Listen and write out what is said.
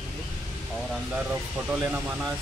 और अंदर फोटो लेना मना है।